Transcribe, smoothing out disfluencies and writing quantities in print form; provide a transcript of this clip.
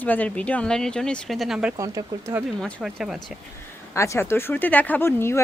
বাজার ভিডিও অনলাইনের জন্য স্ক্রিনে নাম্বার কন্ট্যাক্ট করতে হবে, হোয়াটসঅ্যাপ আছে। আচ্ছা, তো শুরুতে দেখাবো নিউ।